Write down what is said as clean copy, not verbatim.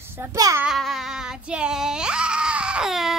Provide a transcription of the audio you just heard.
Bad.